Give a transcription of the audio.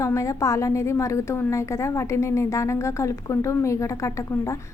Stove మీద పాలు అనేది మరుగుతూ ఉన్నాయి కదా, వాటిని నిదానంగా కలుపుకుంటూ మీగడ కట్టకుండా.